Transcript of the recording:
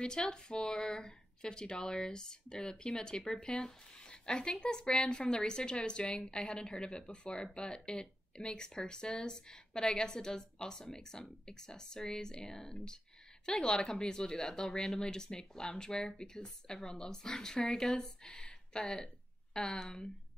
Retailed for $50. They're the Pima tapered pant. I think this brand, from the research I was doing, I hadn't heard of it before, but it makes purses, but I guess it does also make some accessories, and I feel like a lot of companies will do that. They'll randomly just make loungewear because everyone loves loungewear, I guess. But